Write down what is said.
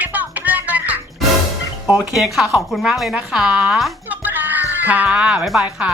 บอกเพื่อนด้วยค่ะ โอเคค่ะ ขอบคุณมากเลยนะคะ ขอบคุณค่ะ ค่ะ บ๊ายบายค่ะ